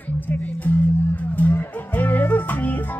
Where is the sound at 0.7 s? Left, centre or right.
Left.